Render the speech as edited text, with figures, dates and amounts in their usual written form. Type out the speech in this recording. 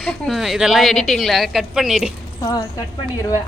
இதெல்லாம் எடிட்டிங்ல கட் பண்ணிடு. கட் பண்ணிடுவேன்.